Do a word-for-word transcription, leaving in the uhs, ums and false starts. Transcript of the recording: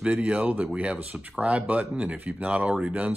Video that we have a subscribe button, and if you've not already done